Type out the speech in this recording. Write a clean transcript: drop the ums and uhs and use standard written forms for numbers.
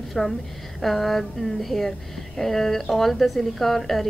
From here. All the silica.